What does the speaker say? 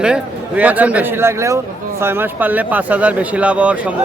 2000 বেশি লাগলেও 6 মাস পারলে 5000 বেশি লাভ হওয়ার সম্ভব।